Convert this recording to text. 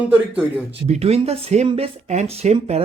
আন্তরিক তৈরি হচ্ছে। Between the same base and same.